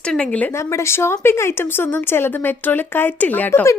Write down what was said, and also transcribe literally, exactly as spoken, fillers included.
ഉണ്ടെങ്കിൽ നമ്മുടെ shopping items ഒന്നും ചിലത് മെട്രോയിൽ കയറ്റില്ല കേട്ടോ.